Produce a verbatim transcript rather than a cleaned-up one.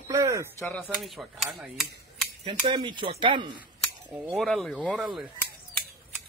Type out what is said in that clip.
Plebes. Mucha raza de Michoacán ahí. Gente de Michoacán. Órale, órale.